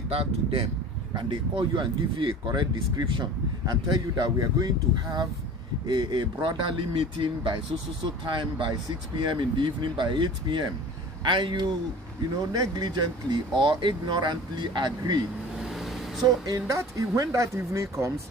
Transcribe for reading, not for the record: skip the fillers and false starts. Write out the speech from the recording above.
Out to them and they call you and give you a correct description and tell you that we are going to have a brotherly meeting by so so so time, by 6 p.m. in the evening, by 8 p.m., and you negligently or ignorantly agree. So when that evening comes,